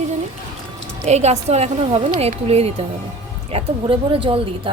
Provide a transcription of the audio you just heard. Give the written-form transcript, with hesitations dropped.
জানি। এই গাছ তো আর এখন আর হবে না, এ তুলেই দিতে হবে। এত ভরে ভরে জল দিই।